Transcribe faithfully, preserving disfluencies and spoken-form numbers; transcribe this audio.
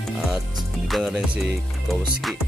At dito na rin si Kowski.